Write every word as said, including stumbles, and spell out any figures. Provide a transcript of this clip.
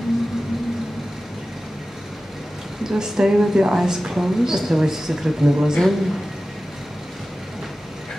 Just stay with your eyes closed. Оставайтесь закрытыми глазами.